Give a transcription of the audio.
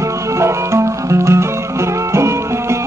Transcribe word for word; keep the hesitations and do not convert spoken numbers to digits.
(no speech)